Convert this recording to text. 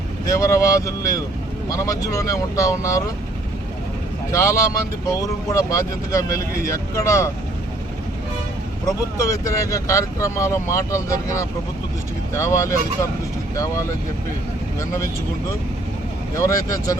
తీవ్రవాదులు మన మధ్యలోనే ఉంటా ఉన్నారు. చాలామంది పౌరులు కూడా బాధ్యతగా మెలిగి ఎక్కడ ప్రభుత్వ వ్యతిరేక కార్యక్రమాల మాటలు జరిగినా ప్రభుత్వ దృష్టికి తేవాలి, అధికారుల దృష్టికి తేవాలి అని చెప్పి విన్నవించుకుంటూ ఎవరైతే